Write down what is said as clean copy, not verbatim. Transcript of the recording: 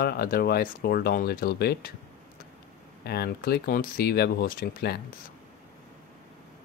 Otherwise scroll down a little bit and click on see web hosting plans.